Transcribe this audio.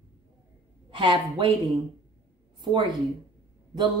have waiting for you. The